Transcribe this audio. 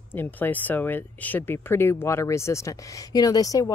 in place, so it should be pretty water resistant. You know, they say